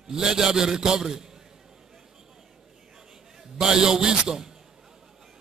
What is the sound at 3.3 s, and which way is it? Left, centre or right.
A man's voice, centre.